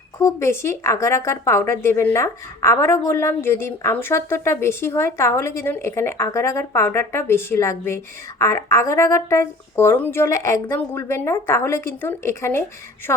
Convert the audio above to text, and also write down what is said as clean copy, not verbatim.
খুব বেশি agar agar powder দেবেন না। আবারও বললাম, যদি আমসত্ত্বটা বেশি হয় তাহলে কিন্তু এখানে আগার আগার পাউডারটা বেশি লাগবে। আর আগার আগারটা গরম জলে একদম গুলবেন না, তাহলে কিন্তু এখানে।